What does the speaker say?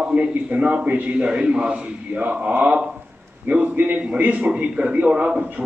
आपने इतना पेचीदा इल्म हासिल किया, आपने उस दिन एक मरीज को ठीक कर दिया और आप।